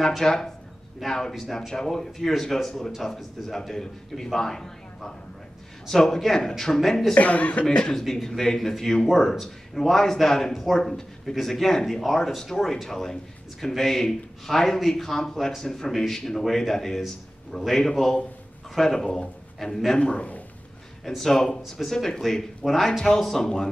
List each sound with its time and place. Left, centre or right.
0.0 s speech: centre
7.2 s speech: left
7.9 s a man's voice: centre
20.0 s a man's voice: left
21.1 s speech: centre